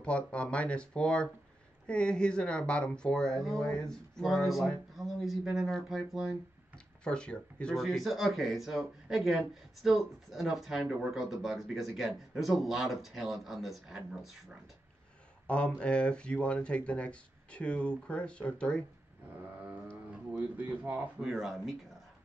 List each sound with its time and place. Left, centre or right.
0.0 s speech: centre
7.1 s speech: centre
7.7 s speech: centre
15.4 s speech: centre
20.3 s speech: right
21.2 s speech: centre